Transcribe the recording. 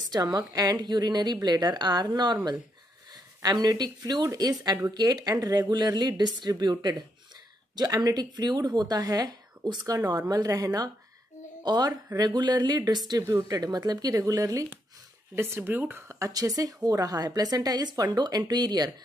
Stomach and urinary bladder are normal. Amniotic fluid is adequate and regularly distributed. जो amniotic fluid होता है उसका normal रहना और रेगुलरली डिस्ट्रीब्यूटेड मतलब कि रेगुलरली डिस्ट्रीब्यूट अच्छे से हो रहा है। Placenta is fundo anterior.